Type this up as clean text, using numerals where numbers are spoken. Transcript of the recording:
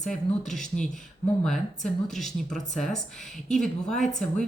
Цей внутрішній момент, цей внутрішній процес, і відбувається.